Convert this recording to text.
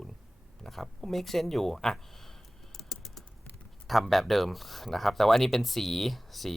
นะครับ make sense อยู่ อ่ะ ทำแบบเดิมนะครับ แต่ว่าอันนี้เป็นสี